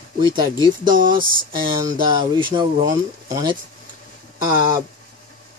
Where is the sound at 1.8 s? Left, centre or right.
Centre.